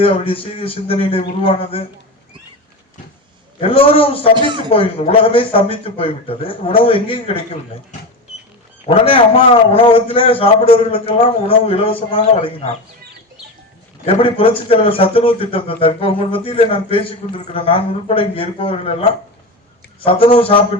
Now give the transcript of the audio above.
அவருடைய சீரிய சிந்தனையிலே உருவானது. எல்லோரும் ஸ்தம்பித்து போய், உலகமே ஸ்தம்பித்து போய்விட்டது. உணவு எங்கேயும் கிடைக்கவில்லை. உடனே அம்மா உணவகத்திலே சாப்பிடுபவர்களுக்கெல்லாம் உணவு இலவசமாக வழங்கினார். எப்படி புரட்சி தலைவர் சத்துணவு திட்டம் தந்தார். இப்ப உங்கள் மத்தியிலே நான் பேசிக் கொண்டிருக்கிற நான் உள்பட இங்கே இருப்பவர்கள் எல்லாம் சத்துணவு சாப்பிட்டு.